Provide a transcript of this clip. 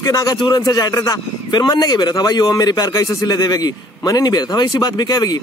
के नाका चूरन से चाट रहा था। फिर मन्ने के बेरा था भाई यो मेरे प्यार का ऐसा सिले देवेगी, मन्ने नहीं बेरा था भाई इसी बात भी कहेगी।